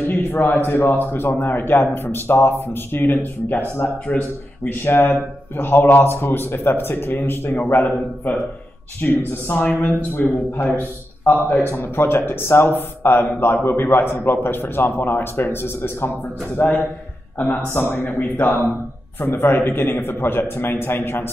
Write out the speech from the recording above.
A huge variety of articles on there, again, from staff, from students, from guest lecturers. We share whole articles if they're particularly interesting or relevant for students' assignments. We will post updates on the project itself. Like we'll be writing a blog post, for example, on our experiences at this conference today. And that's something that we've done from the very beginning of the project to maintain